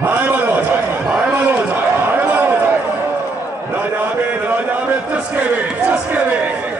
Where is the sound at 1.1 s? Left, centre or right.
Centre.